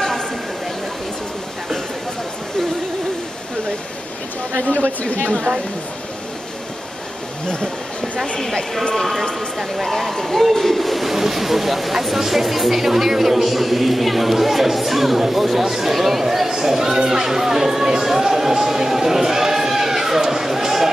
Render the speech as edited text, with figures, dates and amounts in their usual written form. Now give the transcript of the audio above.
I didn't know what to do with my hands. She was asking about Kirsty, and Kirsty was standing right there, and I didn't realise. I saw Kirsty sitting over there with her baby.